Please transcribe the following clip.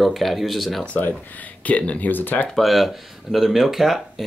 Cat. He was just an outside kitten, and he was attacked by another male cat.